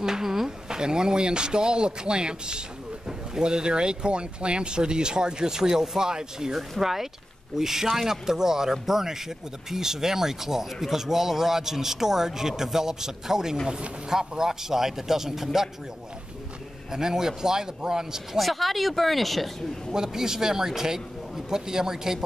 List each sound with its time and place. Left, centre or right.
0.0 s a sound: centre
0.7 s speech: right
6.8 s speech: centre
16.9 s speech: centre
18.4 s speech: centre
19.9 s speech: centre